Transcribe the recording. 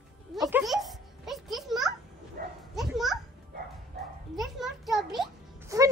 Okay. What's this? What's this, Mom? This, Mom? This, Mom, strawberry?